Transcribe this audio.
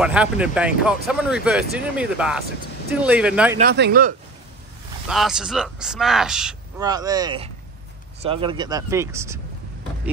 What happened in Bangkok? Someone reversed into me, the bastards. Didn't leave a note, nothing. Look. Bastards, look, smash right there. So I've got to get that fixed.